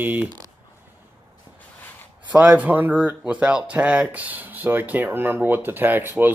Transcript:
500 without tax, so I can't remember what the tax was.